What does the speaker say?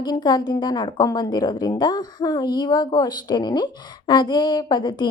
ಆಗಿನ ಕಾಲದಿಂದ ನಡ್ಕೊಂಬಂದಿರೋದ್ರಿಂದ ಇವಾಗೂ ಅಷ್ಟೇನೆ ಅದೇ ಪದ್ಧತಿ.